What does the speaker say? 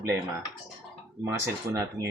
Problema. Yung mga cellphone natin ngayon.